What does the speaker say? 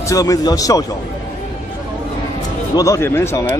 这个妹子叫笑笑。如果老铁们想来。